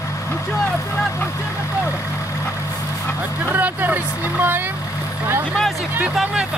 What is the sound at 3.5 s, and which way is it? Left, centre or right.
Speech, right.